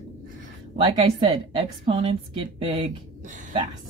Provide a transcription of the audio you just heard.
Like I said, exponents get big fast.